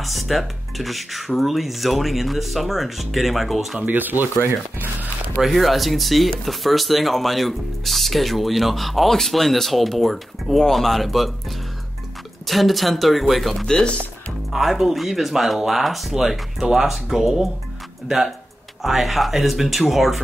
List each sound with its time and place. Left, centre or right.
0.0 s speech: centre
3.8 s speech: right
5.4 s speech: centre
13.7 s speech: centre
14.5 s speech: centre